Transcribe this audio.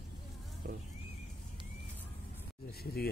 ശരി.